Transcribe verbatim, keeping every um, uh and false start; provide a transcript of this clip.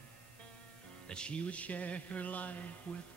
That she would share her life with.